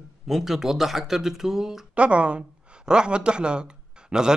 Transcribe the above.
ممكن توضح أكثر دكتور؟ طبعا راح وضح لك. نظرية.